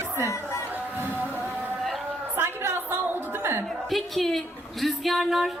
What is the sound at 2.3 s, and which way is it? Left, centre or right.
Music, right.